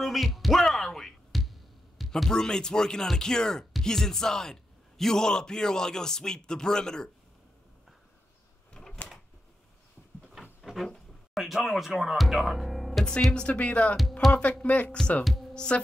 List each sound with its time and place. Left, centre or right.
0.0 s music: centre
2.0 s a man's voice: centre
8.8 s drawer open or close: centre
10.3 s a sound: centre
11.3 s speech: centre
13.3 s speech: centre
15.5 s heart sounds: centre